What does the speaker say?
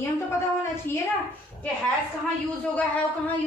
नियम तो पता होना चाहिए ना कि हैज कहाँ यूज होगा, हैव कहाँ।